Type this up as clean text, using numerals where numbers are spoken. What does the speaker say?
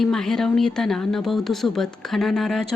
माहेराहून येताना नववधूसोबत खणा नारळाच्या.